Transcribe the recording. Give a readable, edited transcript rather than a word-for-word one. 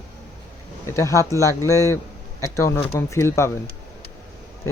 এটা হাত লাগলে একটা অন্যরকম ফিল পাবেন।